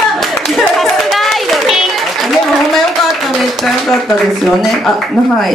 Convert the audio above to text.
さすがアイドル。でもほんまよかった、めっちゃよかったですよね。あ、はい。